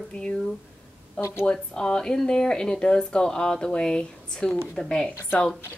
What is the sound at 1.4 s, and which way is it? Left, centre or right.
Speech, centre.